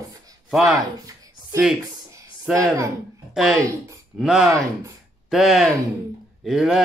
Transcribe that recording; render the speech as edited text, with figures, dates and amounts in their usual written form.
5, 6, 7, 8, 9, 10, 11.